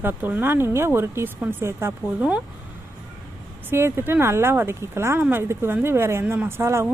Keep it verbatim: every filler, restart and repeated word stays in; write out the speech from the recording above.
மிளகாத்தூள்னால் நீங்கள் ஒரு டீஸ்பூன் சேர்த்தா போதும். சேர்த்துட்டு நல்லா வதக்கிக்கலாம். நம்ம இதுக்கு வந்து வேறு எந்த மசாலாவும்.